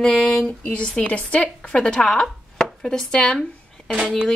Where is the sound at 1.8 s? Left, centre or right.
Left.